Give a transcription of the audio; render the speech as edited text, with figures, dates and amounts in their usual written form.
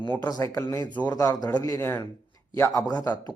मोटरसायकलने जोरदार धडक दिल्याने या अपघातात.